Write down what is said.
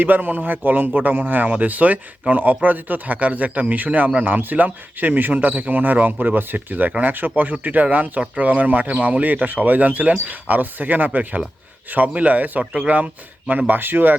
এইবার মনে হয় কলঙ্কটা মনে হয় আমাদের সই, কারণ অপরাজিত থাকার যে একটা মিশনে আমরা নামছিলাম সেই মিশনটা থেকে মনে হয় রংপুর এবার ছিটকে যায়। কারণ 165টা রান চট্টগ্রামের মাঠে মামুলি, এটা সবাই জানছিলেন। আরও সেকেন্ড হাফের খেলা, সব মিলায় চট্টগ্রাম মানে বাসীও।